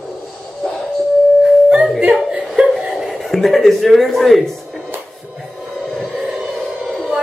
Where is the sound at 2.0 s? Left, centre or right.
Right.